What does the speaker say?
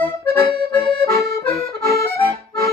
(no speech)